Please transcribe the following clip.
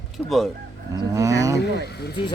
คือบ่ 043 700 04